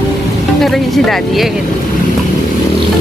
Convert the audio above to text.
Meron niya si Daddy. Ayun.